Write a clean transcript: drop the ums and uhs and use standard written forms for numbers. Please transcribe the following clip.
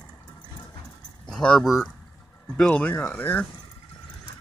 Harbor building right there.